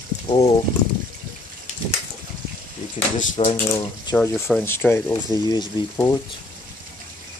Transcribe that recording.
Or you can just charge your phone straight off the USB port.